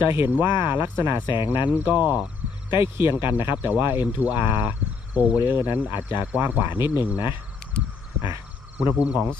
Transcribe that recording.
จะเห็นว่าลักษณะแสงนั้นก็ใกล้เคียงกันนะครับ แต่ว่า M2R Pro Warrior นั้นอาจจะกว้างกว่านิดนึงนะ อ่ะอุณหภูมิของ